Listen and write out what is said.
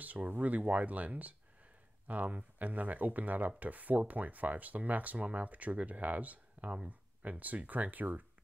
So a really wide lens. And then I open that up to 4.5, so the maximum aperture that it has. And so you crank your